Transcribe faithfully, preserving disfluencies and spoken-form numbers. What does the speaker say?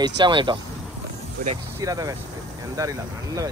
കഴിച്ചാൽ മതി കേട്ടോ. ഒരു രക്ഷയില്ലാത്ത വിശപ്പ്, എന്താ അറിയില്ല, നല്ല.